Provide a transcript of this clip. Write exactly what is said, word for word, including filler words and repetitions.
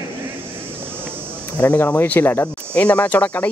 ரெண்டுக்கான முயற்சியில் இந்த மேட்சோட கடை.